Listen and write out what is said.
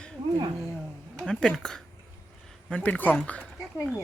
มันเป็นของ จักแม่นห